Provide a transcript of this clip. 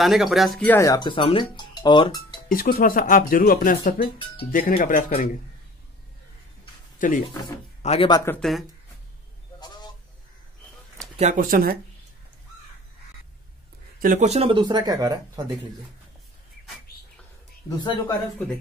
बताने का प्रयास किया है आपके सामने, और इसको थोड़ा सा आप जरूर अपने स्तर पे देखने का प्रयास करेंगे। चलिए आगे बात करते हैं, क्या क्वेश्चन है। चलिए क्वेश्चन नंबर दूसरा क्या कह रहा है थोड़ा देख लीजिए। दूसरा जो कह रहा है उसको देख।